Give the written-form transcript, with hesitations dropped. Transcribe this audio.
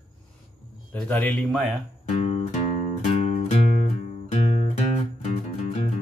Dari tali 5 ya.